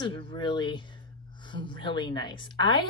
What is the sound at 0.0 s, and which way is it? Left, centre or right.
Speech, left.